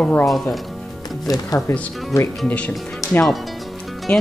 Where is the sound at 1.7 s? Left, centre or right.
Left.